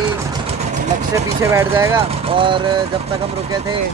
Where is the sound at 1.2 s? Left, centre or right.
Centre.